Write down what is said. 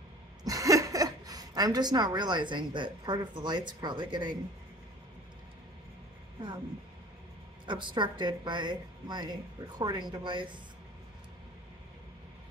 I'm just now realizing that part of the light's probably getting obstructed by my recording device.